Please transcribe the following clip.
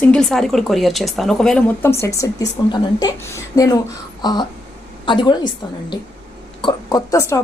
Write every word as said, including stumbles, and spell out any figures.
Single sari కూడా courier చేస్తాను. ఒకవేళ మొత్తం సెట్ సెట్ తీసుకుంటానంటే నేను ఆ, అది కూడా ఇస్తానండి. కొ- కొత్త స్టాక్.